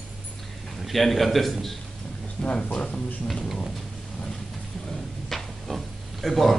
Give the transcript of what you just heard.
Ποια είναι η κατεύθυνση. Την άλλη φορά θα μιλήσουμε για το. Λοιπόν.